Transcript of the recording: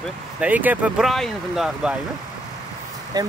Nee, ik heb Brian vandaag bij me. En